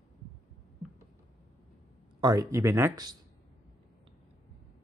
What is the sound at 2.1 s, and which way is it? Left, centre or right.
Speech, centre.